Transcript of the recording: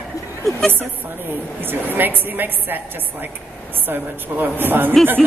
He's so funny. He makes set just like so much more fun.